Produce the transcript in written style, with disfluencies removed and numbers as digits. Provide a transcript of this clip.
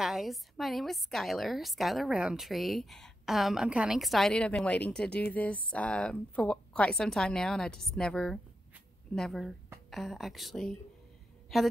Guys, my name is Skylar Roundtree. I'm kind of excited. I've been waiting to do this for quite some time now, and I just never actually had the